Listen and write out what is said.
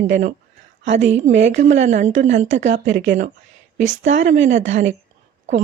అది మేఘముల నంటునంతగా పెరిగెను. విస్తారమైన దాని.